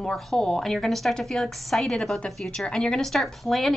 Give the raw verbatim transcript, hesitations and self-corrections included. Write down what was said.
more whole, and you're gonna start to feel excited about the future, and you're gonna start planning.